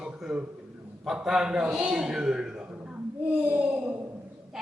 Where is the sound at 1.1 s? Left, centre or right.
Centre.